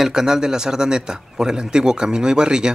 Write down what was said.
El canal de la Sardaneta, por el antiguo camino Ibarrilla,